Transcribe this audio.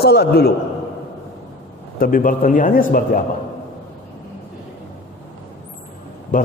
Salat dulu. Tapi pertanyaannya seperti apa?